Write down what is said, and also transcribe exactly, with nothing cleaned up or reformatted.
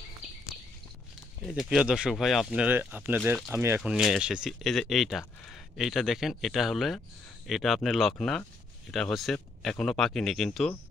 এই যে প্রিয় দর্শক ভাই, আপনারা আপনাদের আমি এখন নিয়ে এসেছি এই যে এইটা, এইটা দেখেন, এটা হলো, এটা আপনার লখনা, এটা হচ্ছে এখনও পাকিনি কিন্তু।